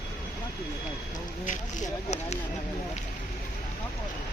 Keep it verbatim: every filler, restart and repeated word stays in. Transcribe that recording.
અગિયાર અગિયાર.